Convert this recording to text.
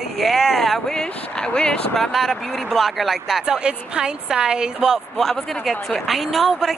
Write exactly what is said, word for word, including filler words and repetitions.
Yeah, I wish, I wish, but I'm not a beauty blogger like that. So it's pint size. Well, well, I was gonna get to it. I know, but I